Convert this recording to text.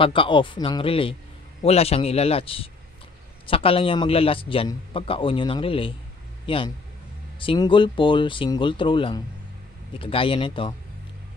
Pagka-off ng relay, wala siyang ilalatch. Saka lang yan maglalatch dyan pagka-on nyo ng relay. Yan. Single pole, single throw lang. Di kagaya nito.